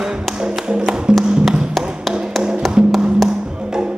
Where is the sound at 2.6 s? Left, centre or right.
Centre.